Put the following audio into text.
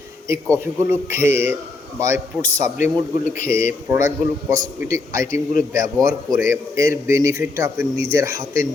এই কফিগুলো খেয়ে বা ফুড সাপ্লিমেন্টগুলো খেয়ে, প্রোডাক্টগুলো, কসমেটিক আইটেমগুলো ব্যবহার করে এর বেনিফিটটা আপনি নিজের হাতে।